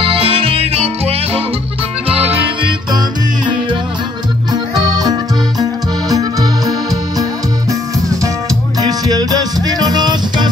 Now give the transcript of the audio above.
Pero hoy no puedo, no, vidita mía. Y si el destino nos